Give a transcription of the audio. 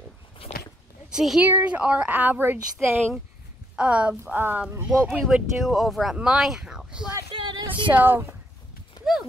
So here's our average thing of what we would do over at my house. So.